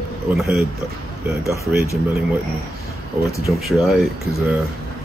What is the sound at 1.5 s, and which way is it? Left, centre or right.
Speech, centre.